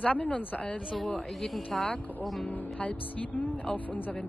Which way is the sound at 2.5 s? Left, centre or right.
Left.